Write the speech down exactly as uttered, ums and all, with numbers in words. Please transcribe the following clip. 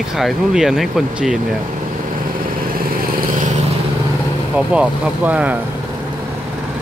ขายทุเรียนให้คนจีนเนี่ย ขอบอกครับว่า